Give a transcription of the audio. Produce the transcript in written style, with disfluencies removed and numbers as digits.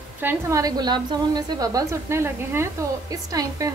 Friends, हमारे गुलाब जामुन में से बबल्स उठने लगे हैं, तो इस टाइम पे।